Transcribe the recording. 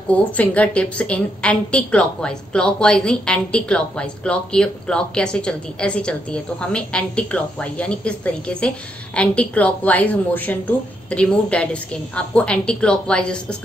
को finger tips in anti clockwise, clockwise नहीं anti clockwise. Clock कैसे चलती है, ऐसी चलती है, तो हमें एंटी क्लॉकवाइज यानी इस तरीके से anti clockwise motion to remove dead skin. आपको एंटी क्लॉकवाइज।